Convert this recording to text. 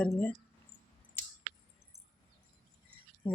பாருங்க.